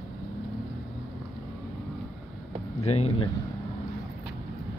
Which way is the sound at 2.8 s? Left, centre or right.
Left.